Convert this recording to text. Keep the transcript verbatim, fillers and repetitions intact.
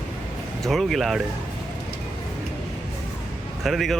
झोळू गेला आडे. खरेदी करू.